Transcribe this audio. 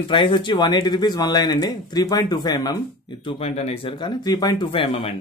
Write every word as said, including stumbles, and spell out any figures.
Price వచ్చి one eighty rupees one line అండి. Three point two five mm, two point అని వేసారు కానీ three point two five mm అండి.